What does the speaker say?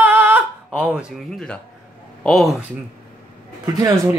어우, 지금 힘들다. 어우, 지금 불편한 소리.